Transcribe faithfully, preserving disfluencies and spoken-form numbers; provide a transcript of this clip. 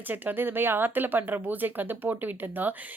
Set வந்து இந்த மாதிரி ஆற்றுல பண்ணுற பூஜைக்கு வந்து போட்டு விட்டுருந்தோம்.